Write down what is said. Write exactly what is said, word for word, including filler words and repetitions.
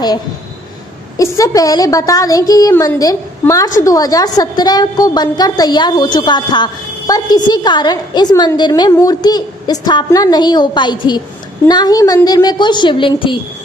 है। इससे पहले बता दें कि ये मंदिर मार्च दो हज़ार सत्रह को बनकर तैयार हो चुका था, पर किसी कारण इस मंदिर में मूर्ति स्थापना नहीं हो पाई थी, ना ही मंदिर में कोई शिवलिंग थी।